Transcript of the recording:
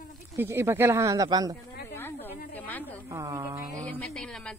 ¿Y para qué las andan tapando? Quemando. Ah. Ellos meten la